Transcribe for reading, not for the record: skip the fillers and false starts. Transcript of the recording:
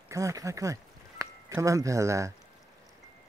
Come on, come on, come on. Come on, Bella.